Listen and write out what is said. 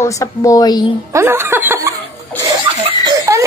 Kausap boring. Ano?